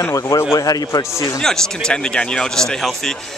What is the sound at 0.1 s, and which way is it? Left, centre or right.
Speech, left.